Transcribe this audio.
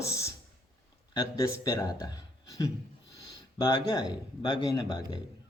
At Desperada. Bagay. Bagay na bagay.